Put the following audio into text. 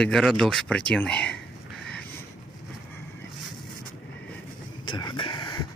Городок спортивный. Так.